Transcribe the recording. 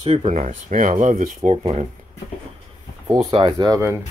Super nice. Man, I love this floor plan. Full-size oven.